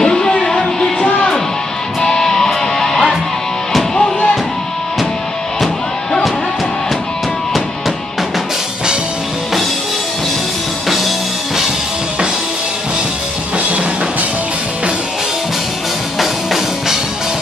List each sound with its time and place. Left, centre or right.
0.0 s music: centre
2.0 s music: centre
16.2 s music: centre